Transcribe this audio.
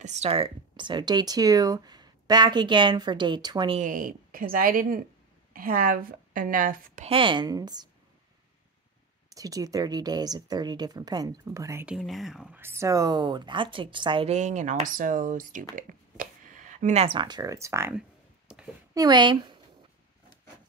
The start. So day 2, back again for day 28, because I didn't have enough pens to do 30 days of 30 different pens, but I do now. So that's exciting and also stupid. I mean, that's not true. It's fine. Anyway,